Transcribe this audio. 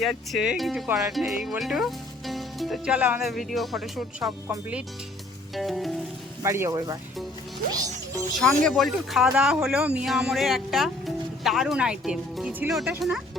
যাচ্ছে, কিছু করার নেই বল্টু। তো চলো, আমাদের ভিডিও ফটোশ্যুট সব কমপ্লিট, বাড়ি যাবো এবার। সঙ্গে বল্টুর খাওয়া দাওয়া হলো মিয়া আমরের একটা দারুণ আইটেম। কি ছিল ওটা শোনা?